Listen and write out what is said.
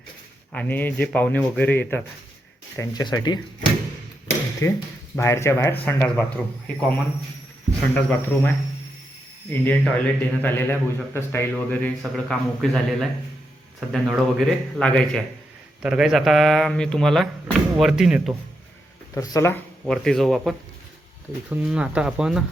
आणि जे पाहुणे वगैरे येतात त्यांच्यासाठी इथे बाहेरच्या बाहेर संडास बाथरूम, हे कॉमन संडास बाथरूम आहे. इंडियन टॉयलेट देण्यात आलेलं आहे. बघू शकता, स्टाईल वगैरे सगळं काम ओके झालेलं आहे. सध्या नळं वगैरे लागायचे आहे. तर गाईज, आता मी तुम्हाला वरती नेतो. तर चला, वरती जाऊ आपण. तर इथून आता आपण.